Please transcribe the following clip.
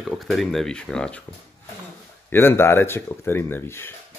O kterým nevíš, miláčku. Jeden dáreček, o kterým nevíš.